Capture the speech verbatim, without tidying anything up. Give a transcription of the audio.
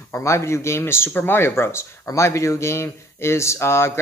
Or my video game is Super Mario Bros. Or my video game is uh,